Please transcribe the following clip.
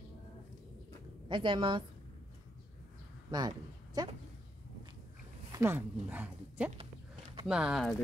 おはようございます。まるちゃん。まるちゃん。まる。